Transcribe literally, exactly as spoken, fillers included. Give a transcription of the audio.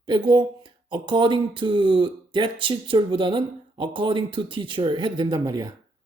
빼고 according to that teacher보다는 according to teacher 해도 된단 말이야.